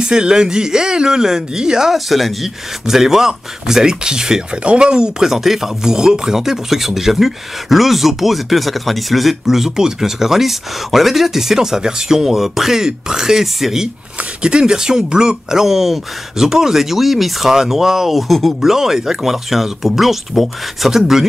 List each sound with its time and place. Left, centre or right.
0.0 s speech: centre
2.0 s speech: centre
5.3 s speech: centre
14.4 s speech: centre